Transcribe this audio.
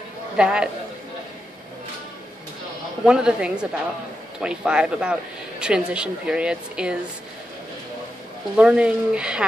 That one of the things about 25, about transition periods, is learning